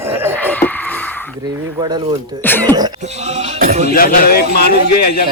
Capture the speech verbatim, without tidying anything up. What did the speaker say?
Gravy पडल बोलतोय. तुझ्याकडे एक माणूस घे याच्या.